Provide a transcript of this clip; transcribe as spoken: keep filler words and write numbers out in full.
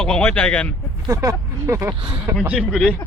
ความเข้าใจกัน มึงจิ้มกูดิ